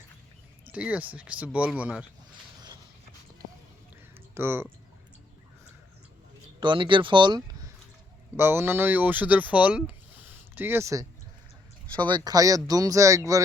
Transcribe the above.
ঠিক আছে, কিছু বলবো না আর। তো টনিকের ফল বা অন্যান্য ওষুধের ফল, ঠিক আছে, সবাই খাইয়া দুমসে একবারে।